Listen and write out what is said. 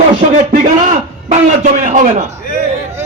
দর্শকের ঠিকানা বাংলার জমিনে হবে না।